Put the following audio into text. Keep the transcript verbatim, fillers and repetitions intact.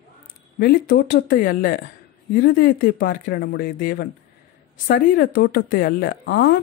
வெளி தோற்றத்தை அல்ல, இருதயத்தை பார்க்கிற நம்முடைய தேவன். சரீர தோற்றத்தை அல்ல, ஆ.